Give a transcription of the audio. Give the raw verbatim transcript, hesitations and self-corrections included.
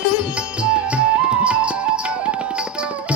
(no speech)